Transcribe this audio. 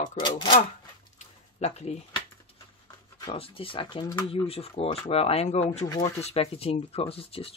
Velcro. Ah, luckily. Because this I can reuse, of course. Well, I am going to hoard this packaging because it's just